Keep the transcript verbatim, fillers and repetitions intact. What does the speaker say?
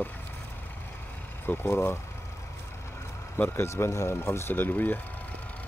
في قرى مركز بنها محافظة القليوبية.